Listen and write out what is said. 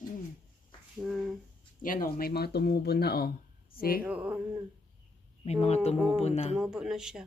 Yan oh, may mga tumubo na oh. See? Ay, oo. May mga tumubo na. Tumubo na siya.